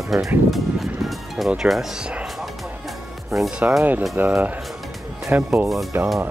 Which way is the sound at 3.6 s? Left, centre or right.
Right.